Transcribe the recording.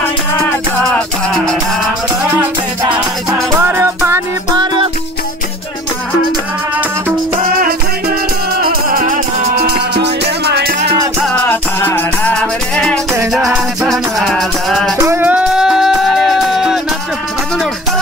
पर्यो पानी पर्यो। नाच्नु।